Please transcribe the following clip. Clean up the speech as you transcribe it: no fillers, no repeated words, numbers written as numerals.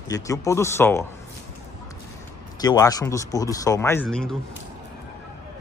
E aqui o pôr do sol, ó, que eu acho um dos pôr do sol mais lindos.